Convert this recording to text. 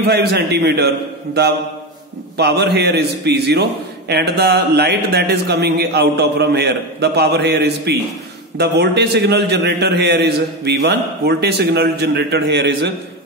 5 centimeter, the power here is P0, and the light that is coming out of from here, the power here is P. The voltage signal generator here is V1, voltage signal generated here is